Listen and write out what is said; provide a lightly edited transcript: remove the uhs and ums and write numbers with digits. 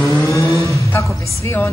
Kako bi svi oni